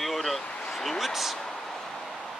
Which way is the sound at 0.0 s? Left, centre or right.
Centre.